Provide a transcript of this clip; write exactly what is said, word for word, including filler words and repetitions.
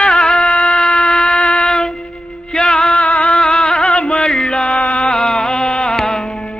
Shyamala.